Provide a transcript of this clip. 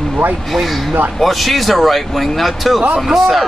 Right-wing nut. Well, she's a right-wing nut too, from the South.